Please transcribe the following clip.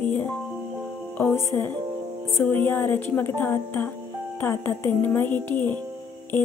විය. ඔව් සර්. සූර්යා ආරච්චි මගේ තාත්තා. තාත්තත් එන්නමයි හිටියේ. ඒ.